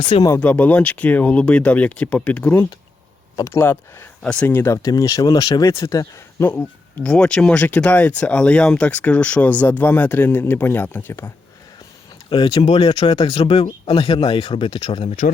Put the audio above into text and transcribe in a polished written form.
Мав два балончики, голубий дав як типу під ґрунт, подклад, а синій дав темніше. Воно ще вицвіте. Ну, в очі може кидається, але я вам так скажу, що за 2 метри непонятно, типу. Тим більше, що я так зробив, а нахерна їх робити чорними?